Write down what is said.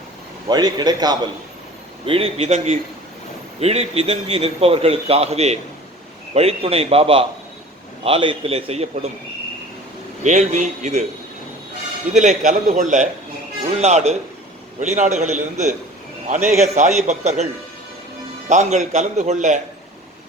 வழி கிடைக்காமல் விழி பிதுங்கி நிற்பவர்களுக்காகவே வழித்துணை பாபா ஆலயத்திலே செய்யப்படும் வேள்வி இது. இதிலே கலந்து கொள்ள உள்நாடு வெளிநாடுகளிலிருந்து அநேக சாயி பக்தர்கள் தாங்கள் கலந்து கொள்ள.